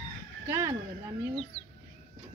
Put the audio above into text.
Caro, ¿verdad, amigos?